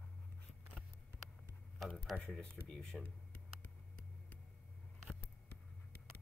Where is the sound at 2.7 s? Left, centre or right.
Centre.